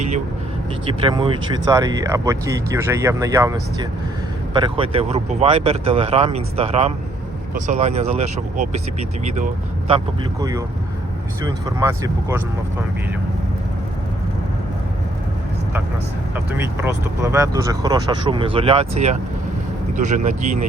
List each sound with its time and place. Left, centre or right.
0.9 s speech: centre
11.4 s speech: centre
16.3 s speech: centre; by 20.7 s right